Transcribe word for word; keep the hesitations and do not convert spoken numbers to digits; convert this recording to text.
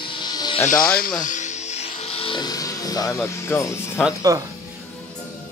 And I'm... And, and I'm a ghost hunter.